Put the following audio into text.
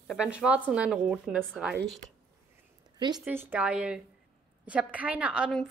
Ich habe einen schwarzen und einen roten, das reicht. Richtig geil. Ich habe keine Ahnung,